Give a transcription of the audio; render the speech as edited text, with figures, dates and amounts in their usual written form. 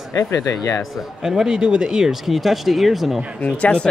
Every day, yes. And what do you do with the ears? Can you touch the ears or no? Just